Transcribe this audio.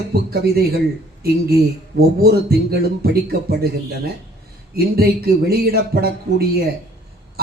கவிதைகள் இங்கே ஒவ்வொரு திங்களும் படிக்கப்படுகின்றன. இன்றைக்கு வெளியிடப்படக்கூடிய.